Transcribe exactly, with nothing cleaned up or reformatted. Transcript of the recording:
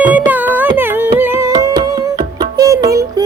நான் அல்ல, என்னில்.